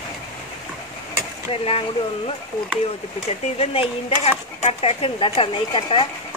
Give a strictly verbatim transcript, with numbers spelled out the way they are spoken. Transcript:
ഇതെല്ലാം കൂടി ഒന്ന് കൂട്ടി യോജിപ്പിച്ചിട്ട് ഇത് നെയ്യിന്റെ കട്ടയൊക്കെ ഉണ്ട് കേട്ടോ, നെയ്ക്കട്ട.